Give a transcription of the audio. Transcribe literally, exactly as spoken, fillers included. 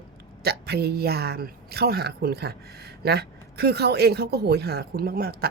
จะพยายามเข้าหาคุณค่ะนะ คือเขาเองเขาก็โหยหาคุณมากๆ